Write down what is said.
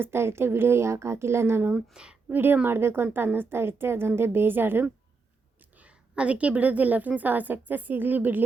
ಅನ್ನಿಸ್ತಾ ಇರುತ್ತೆ, ವಿಡಿಯೋ ಯಾಕೆ ಹಾಕಿಲ್ಲ ನಾನು, ವಿಡಿಯೋ ಮಾಡಬೇಕು ಅಂತ ಅನ್ನಿಸ್ತಾ ಇರುತ್ತೆ. ಅದೊಂದೇ ಬೇಜಾರು, ಅದಕ್ಕೆ ಬಿಡೋದಿಲ್ಲ ಫ್ರೆಂಡ್ಸ್. ಆ ಸಕ್ಸಸ್ ಸಿಗಲಿ ಬಿಡಲಿ.